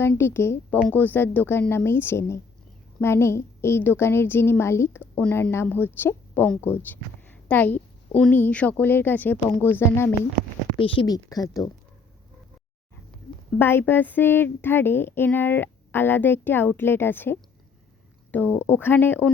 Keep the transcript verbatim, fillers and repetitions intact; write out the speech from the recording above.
দোকানটিকে পঙ্কজদার দোকান নামেই চেনে। মানে এই দোকানের যিনি মালিক ওনার নাম হচ্ছে পঙ্কজ। তাই উনি সকলের কাছে পঙ্কজদা নামেই বেশি বিখ্যাত। বাইপাসের ধারে এনার আলাদা একটি আউটলেট আছে। তো ওখানে।